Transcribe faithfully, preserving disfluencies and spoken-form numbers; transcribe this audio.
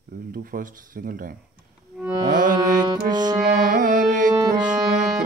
We will do first single time. Hare Krishna, Hare Krishna.